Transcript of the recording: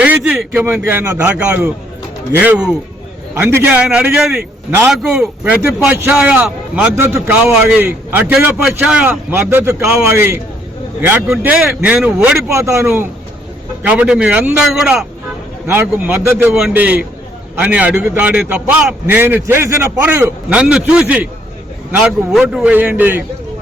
గెలిచి ముఖ్యమంత్రి అయిన దాఖలు లేవు. అందుకే ఆయన అడిగేది, నాకు ప్రతిపక్షాల మద్దతు కావాలి, అఖిల పక్షాల మద్దతు కావాలి, లేకుంటే నేను ఓడిపోతాను, కాబట్టి మీరందరూ కూడా నాకు మద్దతు ఇవ్వండి అని అడుగుతాడే తప్ప నేను చేసిన పనులు నన్ను చూసి నాకు ఓటు వేయండి.